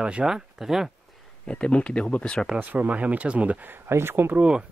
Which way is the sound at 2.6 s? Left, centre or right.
Right.